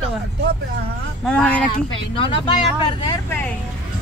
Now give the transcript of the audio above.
Al tope, ajá. Vamos a ver aquí. No nos vaya a perder, pe.